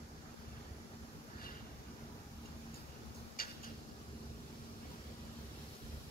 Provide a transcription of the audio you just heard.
(no speech)